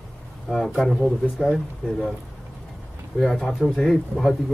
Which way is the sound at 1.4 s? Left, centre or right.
Centre.